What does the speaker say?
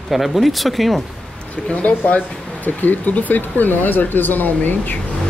Cara, é bonito isso aqui, hein, mano. Isso aqui é um downpipe. Isso aqui tudo feito por nós, artesanalmente.